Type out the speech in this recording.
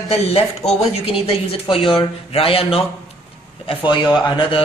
The leftovers, you can either use it for your Raya Nok, for your another